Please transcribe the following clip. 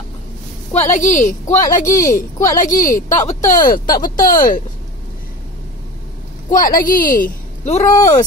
Kuat lagi, kuat lagi, kuat lagi. Tak betul, tak betul. Kuat lagi. Lurus.